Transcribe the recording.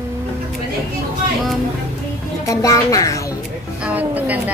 Ma'am. Kandanay. Ah,